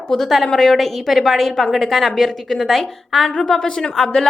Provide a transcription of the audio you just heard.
പുതുതലമുറയോട് ഈ പരിപാടിയിൽ പങ്കെടുക്കാൻ അഭ്യർത്ഥിക്കുന്നതായി ആൻഡ്രൂ പാപ്പച്ചനും അബ്ദുള്ള.